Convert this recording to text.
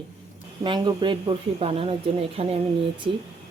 Mango bread barfi বানানোর জন্য এখানে আমি নিয়েছি।